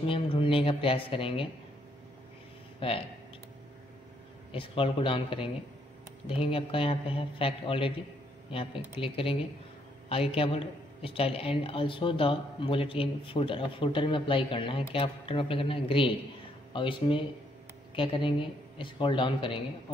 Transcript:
इसमें हम ढूंढने का प्रयास करेंगे फैक्ट, स्क्रॉल को डाउन करेंगे, देखेंगे आपका यहाँ पे है फैक्ट ऑलरेडी, यहाँ पे क्लिक करेंगे। आगे क्या बोल रहे हैं, style and also the bullet in footer. और फुटर में अप्लाई करना है, क्या फुटर में अप्लाई करना है, ग्रिड। और इसमें क्या करेंगे, स्क्रॉल डाउन करेंगे।